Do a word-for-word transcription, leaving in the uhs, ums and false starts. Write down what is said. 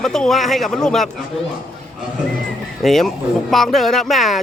ประตูฮะให้กับมันลุ่มครับ นี่ปกป้องเดินนะแม่